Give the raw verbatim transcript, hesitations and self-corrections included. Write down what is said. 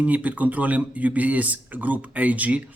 Під контролем U B S Group A G.